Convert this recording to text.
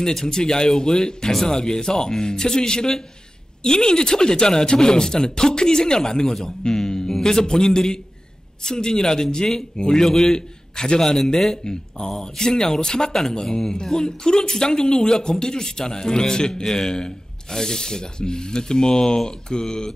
정치적 야욕을 달성하기 위해서 최순실을 이미 이제 처벌됐잖아요. 처벌되고 있었잖아요. 더 큰 희생양을 만든 거죠. 그래서 본인들이 승진이라든지 권력을 가져가는데 희생양으로 삼았다는 거예요. 그건 그런 주장 정도 우리가 검토해 줄 수 있잖아요. 그렇지. 예. 알겠습니다. 하여튼 뭐 그.